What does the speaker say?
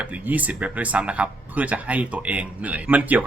หรือ 20 rep ด้วยซ้ำนะครับ เพื่อจะให้ตัวเองเหนื่อย มันเกี่ยว